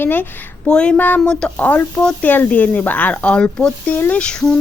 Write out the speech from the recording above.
পরিমাণ মতো অল্প তেল দিয়ে নেব। আর অল্প তেলে।